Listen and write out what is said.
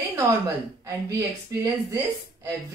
Normal and we experience this every.